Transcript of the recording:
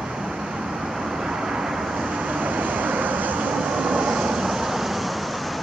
(no speech)